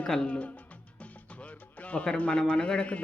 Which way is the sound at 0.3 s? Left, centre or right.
Left.